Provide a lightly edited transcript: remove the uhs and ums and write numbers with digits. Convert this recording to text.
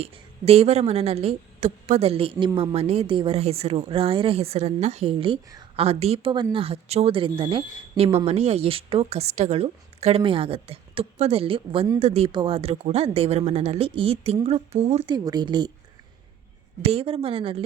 ದೇವರ ಮನೆಯಲ್ಲಿ ತುಪ್ಪದಲ್ಲಿ ನಿಮ್ಮ ಮನೆ ದೇವರ ಹೆಸರು, ರಾಯರ ಹೆಸರನ್ನು ಹೇಳಿ ಆ ದೀಪವನ್ನು ಹಚ್ಚೋದ್ರಿಂದನೇ ನಿಮ್ಮ ಮನೆಯ ಎಷ್ಟೋ ಕಷ್ಟಗಳು ಕಡಿಮೆ ಆಗುತ್ತೆ. ತುಪ್ಪದಲ್ಲಿ ಒಂದು ದೀಪವಾದರೂ ಕೂಡ ದೇವರ ಮನೆಯಲ್ಲಿ ಈ ತಿಂಗಳು ಪೂರ್ತಿ ಉರಿಲಿ. ದೇವರ ಮನೆಯಲ್ಲಿ.